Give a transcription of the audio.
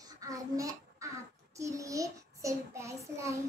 आज मैं आपके लिए सरप्राइज लाई।